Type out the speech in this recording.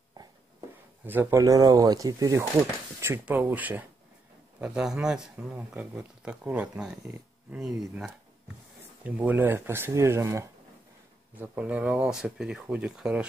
Заполировать и переход чуть повыше подогнать. Ну, как бы тут аккуратно и не видно. Тем более по-свежему заполировался переходик хорошо.